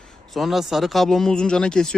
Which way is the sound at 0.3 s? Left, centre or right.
Centre.